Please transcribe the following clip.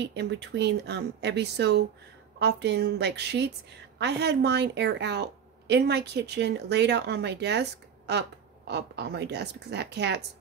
In between every so often, like sheets. I had mine air out in my kitchen, laid out on my desk, up on my desk because I have cats.